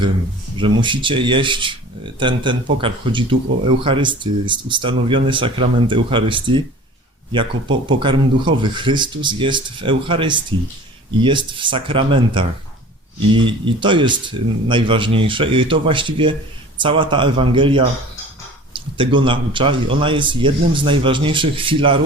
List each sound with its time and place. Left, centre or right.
0.5 s speech: centre